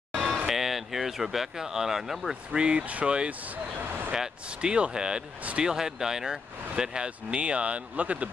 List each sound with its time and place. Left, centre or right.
0.5 s speech: centre
2.5 s speech: centre